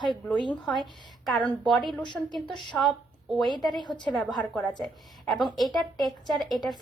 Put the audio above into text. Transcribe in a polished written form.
হয়, গ্লোয়িং হয়, কারণ বডি লোশন কিন্তু সব ওয়েদারে হচ্ছে ব্যবহার করা যায় এবং এটার টেক্সচার, এটার